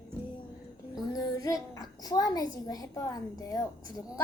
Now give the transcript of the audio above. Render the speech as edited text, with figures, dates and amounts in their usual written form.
오늘은 아쿠아 매직을 해보았는데요. 구독과